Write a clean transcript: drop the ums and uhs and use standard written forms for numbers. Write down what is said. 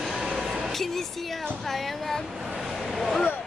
Can you see how high I am? Look.